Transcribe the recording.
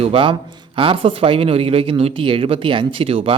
രൂപ. RSS 5-ന് ഒരു കിലോയ്ക്ക് 175 രൂപ.